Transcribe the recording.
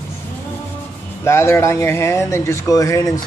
Lather it on your hand and just go ahead and